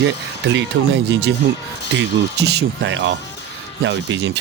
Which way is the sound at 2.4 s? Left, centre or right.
Right.